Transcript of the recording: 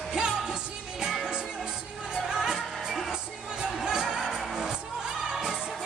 Y'all can see me now 'cause you don't see with your eyes, you can see with your mind. So I was.